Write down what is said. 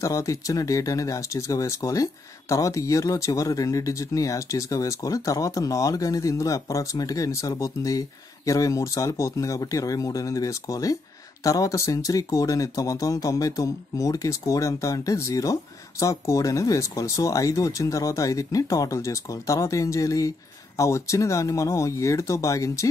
తర్వాత ఇచ్చిన డేట్ అనేది యాస్టీస్గా వేసుకోవాలి. తర్వాత ఇయర్లో చివరి 2 డిజిట్ని యాస్టీస్గా వేసుకోవాలి. తర్వాత 4 అనేది ఇందులో అప్రాక్సిమేట్గా ఎన్నిసార్లు పోతుంది, 23 సార్లు పోతుంది కాబట్టి 23 అనేది వేసుకోవాలి. తర్వాత సెంచరీ కోడ్ అనేది 1993కి కోడ్ ఎంత అంటే 0. సో ఆ కోడ్ అనేది వేసుకోవాలి. సో 5 వచ్చిన తర్వాత 5ని టోటల్ చేసుకోవాలి. తర్వాత ఏం చేయాలి, ఆ వచ్చిన దాన్ని మనం 7తో భాగించి